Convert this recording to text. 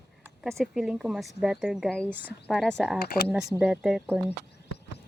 Kasi feeling ko mas better, guys, para sa akon, mas better kun.